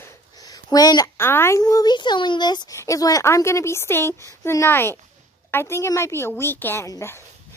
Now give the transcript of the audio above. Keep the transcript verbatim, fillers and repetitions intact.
When I will be filming this is when I'm gonna be staying the night. I think it might be a weekend.